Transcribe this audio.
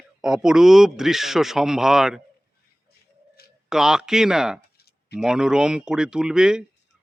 অপরূপ দৃশ্য সম্ভার কাকে না মনোরম করে তুলবে।